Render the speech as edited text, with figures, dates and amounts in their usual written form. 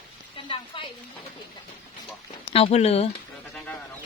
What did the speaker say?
กันดังไฟมันจะเห็นกัน เอาเพนเลย เออ กระจังกันน้อง